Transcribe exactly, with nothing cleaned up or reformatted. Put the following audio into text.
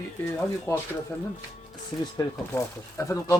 E, hangi kuaför efendim? Swiss Perika Kuaför. Efendim.